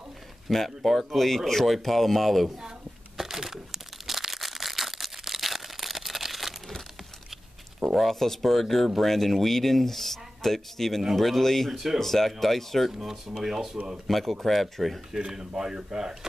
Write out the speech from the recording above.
Matt Barkley, Troy Polamalu. Roethlisberger, Brandon Weeden, Stephen Ridley, Zach Dysert, Somebody else will Michael Crabtree. Kid in and buy your pack.